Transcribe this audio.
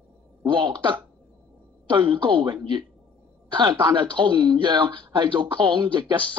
獲得最高榮譽，但係同樣係做抗疫嘅。